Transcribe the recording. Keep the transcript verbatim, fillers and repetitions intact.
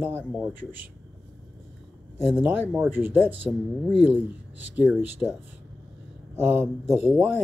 Night Marchers. And the Night Marchers, that's some really scary stuff. Um, the Hawaiian